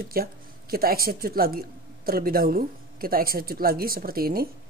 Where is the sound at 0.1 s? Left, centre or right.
Right.